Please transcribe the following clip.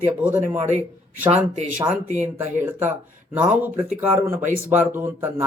ಬೋಧನೆ ಮಾಡಿ ಶಾಂತಿ ಶಾಂತಿ ಅಂತ ಹೇಳ್ತಾ ನಾವು ಪ್ರತಿಕಾರವನ್ನು ಬಯಸಬಾರ್ದು ಅಂತ.